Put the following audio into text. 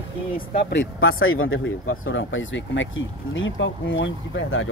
Aqui está preto. Passa aí, Vanderlei, o vassourão, pra eles verem como é que limpa um ônibus de verdade.